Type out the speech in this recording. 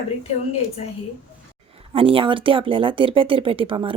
Fabric ठेवून घ्यायचं आहे आणि यावरती आपल्याला तिरप्या तिरप्या टिपा मारून.